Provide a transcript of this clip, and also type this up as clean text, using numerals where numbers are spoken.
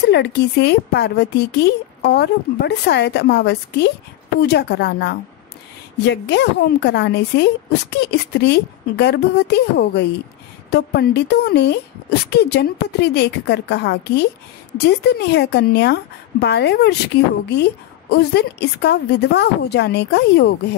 लड़की से पार्वती की और बड़सायत अमावस की पूजा कराना। यज्ञ होम कराने से उसकी स्त्री गर्भवती हो गई। तो पंडितों ने उसकी जन्मपत्री देखकर कहा कि जिस दिन यह कन्या 12 वर्ष की होगी उस दिन इसका विधवा हो जाने का योग है।